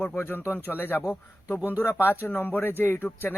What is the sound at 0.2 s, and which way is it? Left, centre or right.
Speech, left.